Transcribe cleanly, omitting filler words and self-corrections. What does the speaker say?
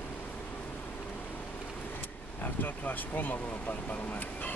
Αυτό το ασπρόμαυρο παραπάνω.